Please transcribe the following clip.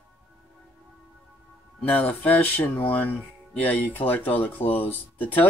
Now the fashion one, yeah, you collect all the clothes. The Tell